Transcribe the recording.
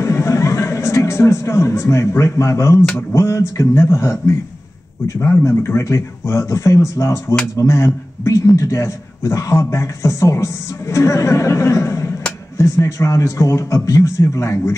Sticks and stones may break my bones, but words can never hurt me. Which, if I remember correctly, were the famous last words of a man beaten to death with a hardback thesaurus. This next round is called Abusive Language.